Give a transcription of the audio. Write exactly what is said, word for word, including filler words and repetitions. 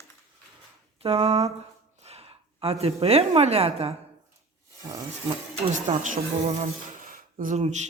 Так. А тепер, малята, зараз ми ось так, щоб було нам зручно.